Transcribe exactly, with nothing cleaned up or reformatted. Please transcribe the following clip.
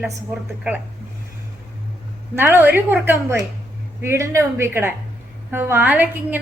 സുഹൃത്തുക്കളെ, നാളെ ഒരു കുറുക്കൻ പോയി വീടിന്റെ മുമ്പിൽ കൂടെ വാലൊക്കെ ഇങ്ങനെ.